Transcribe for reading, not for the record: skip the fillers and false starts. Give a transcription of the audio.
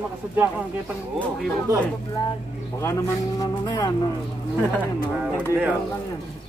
Makasadya ka ang kitang kilo mo eh. Baka naman ano na yan. Ano na yan, ano lang yan.